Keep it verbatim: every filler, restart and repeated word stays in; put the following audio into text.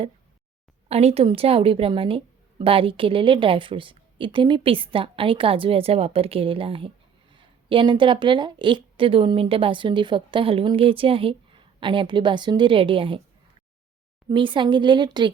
आणि तुमच्या आवडीप्रमाणे बारीक केलेले ड्रायफ्रूट्स. इथे मी पिस्ता आणि काजू याचा वापर केलेला आहे. यानंतर आपल्याला एक ते दोन मिनटं बासुंदी फक्त हलवून घ्यायची आहे आणि आपली बासुंदी रेडी आहे. मी सांगितलेली ट्रिक.